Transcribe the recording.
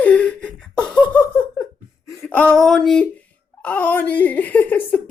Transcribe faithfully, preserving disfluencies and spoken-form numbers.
A oni, a oni.